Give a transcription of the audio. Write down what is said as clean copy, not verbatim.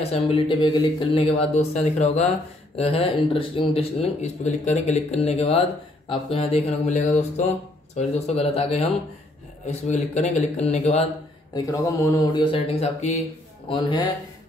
Assembly पे click करने के बाद दोस्तों दिख रहा होगा है इंटरेस्टिंग डिस्टिंग, इस पर क्लिक करें। क्लिक करने के बाद आपको यहाँ देखने को मिलेगा दोस्तों, सॉरी दोस्तों गलत आ गए हम, इस पर क्लिक करें। क्लिक करने के बाद दिख रहा होगा mono audio settings आपकी ऑन है।